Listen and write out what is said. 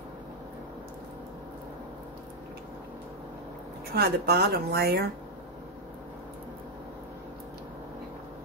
Try the bottom layer.